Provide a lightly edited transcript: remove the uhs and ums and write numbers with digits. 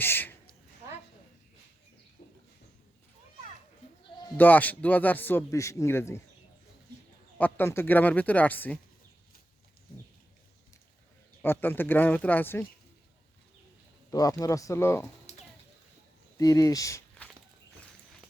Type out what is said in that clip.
10/2024 ইংরেজি। অত্যন্ত গ্রামের ভিতরে আসছি, অত্যন্ত গ্রামের ভিতরে আছি। তো আপনার হচ্ছিল 30।